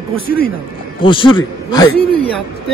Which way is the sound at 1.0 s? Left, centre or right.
Centre.